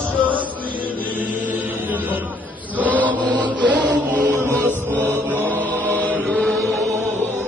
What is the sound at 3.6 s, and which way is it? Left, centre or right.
Music, right.